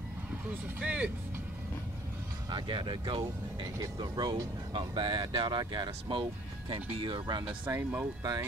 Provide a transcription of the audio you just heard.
Crucifix. I gotta go and hit the road. I'm vibed out, I gotta smoke. Can't be around the same old thing.